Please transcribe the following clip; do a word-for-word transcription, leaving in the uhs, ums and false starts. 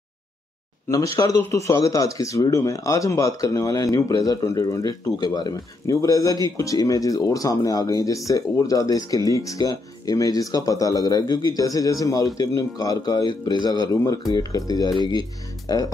नमस्कार दोस्तों, स्वागत है आज की इस वीडियो में। आज हम बात करने वाले हैं new Brezza twenty twenty two के बारे में। न्यू ब्रेजा की कुछ इमेजेस और सामने आ गई हैं, जिससे और ज़्यादा इसके लीक्स के इमेजेस का पता लग रहा है, क्योंकि जैसे जैसे मारुति अपने कार का इस ब्रेजा का रूमर क्रिएट करती जा रही है कि।